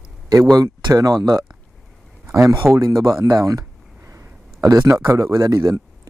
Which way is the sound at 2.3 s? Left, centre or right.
Right.